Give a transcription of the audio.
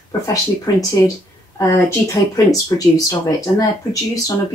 Professionally printed giclee prints produced of it, and they're produced on a